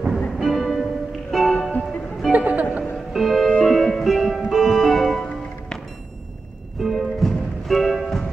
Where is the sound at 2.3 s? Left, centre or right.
Right.